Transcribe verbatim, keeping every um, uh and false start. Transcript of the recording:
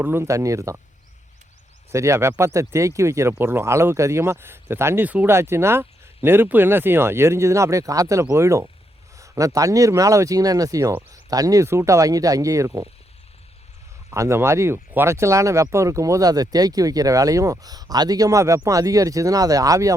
பொருளும் தண்ணீர் தான். சரியா? வெப்பத்தை தேக்கி வைக்கிற பொருளும் அளவுக்கு அதிகமாக இந்த தண்ணி சூடாச்சுன்னா நெருப்பு என்ன செய்யும்? எரிஞ்சதுன்னா அப்படியே காற்றுல போயிடும். ஆனால் தண்ணீர் மேலே வச்சிங்கன்னா என்ன செய்யும்? தண்ணீர் சூட்டாக வாங்கிட்டு அங்கேயே இருக்கும். அந்த மாதிரி குறைச்சலான வெப்பம் இருக்கும்போது அதை தேக்கி வைக்கிற வேலையும், அதிகமாக வெப்பம் அதிகரிச்சதுன்னா அதை ஆவியாக.